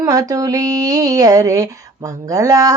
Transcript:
మతులీయరే మంగళ.